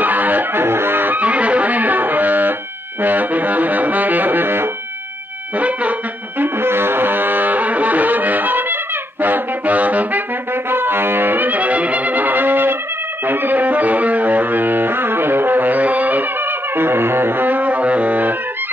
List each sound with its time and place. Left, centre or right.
0.0 s music: right
5.6 s music: right
6.4 s music: right
9.2 s saxophone: right
10.5 s brass instrument: right
13.2 s music: right